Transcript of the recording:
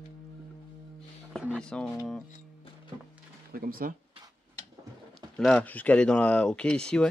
Tu mets ça en... Comme ça. Là, jusqu'à aller dans la... Ok, ici, ouais.